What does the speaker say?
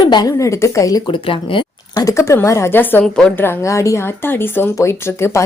Balloon எடுத்து கையில கொடுக்குறாங்க. அதுக்கப்புறமா ராஜா சாங் போடுறாங்க. அடி ஆத்தா அடி சாங் போயிட்டு இருக்கு.